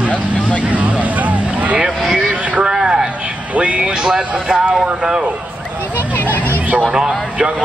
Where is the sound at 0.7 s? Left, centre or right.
Right.